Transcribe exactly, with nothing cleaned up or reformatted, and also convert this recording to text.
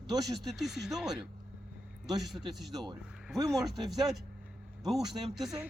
До шести тисяч доларів. До шести тисяч доларів. Ви можете взяти беушний М Т З.